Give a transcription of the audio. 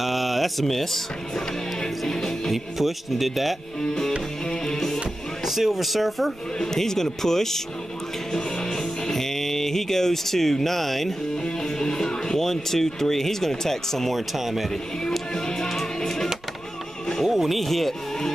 That's a miss. He pushed and did that. Silversurfer, he's going to push. And he goes to 9. 1, 2, 3. He's going to attack somewhere in time, Eddie. Oh, and he hit.